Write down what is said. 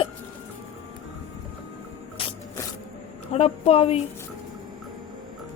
அடப்பாவி.